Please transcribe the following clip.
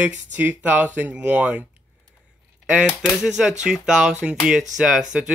2001. And this is a 2000 VHS, so